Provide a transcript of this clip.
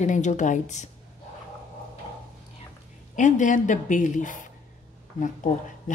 Angel guides. And then the bay leaf. Nako,